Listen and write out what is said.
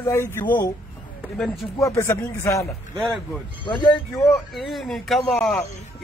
Hii kioo imenichukua pesa mingi sana. Very good. Unajua hii kioo hii ni kama.